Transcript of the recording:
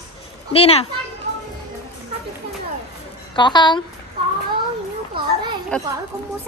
Đi nào. Có không? Có, hình như có đây, có.